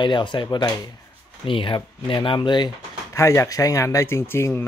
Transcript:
แล้วใช้บ่ได้ นี่ครับ แนะนำเลย ถ้าอยากใช้งานได้จริงๆ